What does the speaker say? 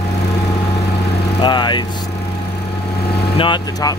It's not the top